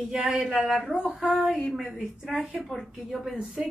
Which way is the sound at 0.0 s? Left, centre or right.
Centre.